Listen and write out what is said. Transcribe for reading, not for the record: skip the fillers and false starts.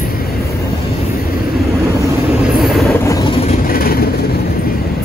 (no speech)